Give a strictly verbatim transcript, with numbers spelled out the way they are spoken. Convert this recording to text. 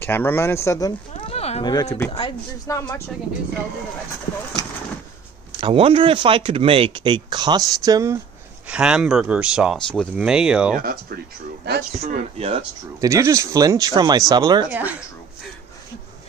Cameraman instead then? I don't know. Maybe I could be- I, there's not much I can do, so I'll do the vegetables. I wonder if I could make a custom hamburger sauce with mayo. Yeah, that's pretty true. That's, true. That's true. Yeah, that's true. That's Did you just true. That's flinch from my true. sub alert? Yeah. That's pretty true.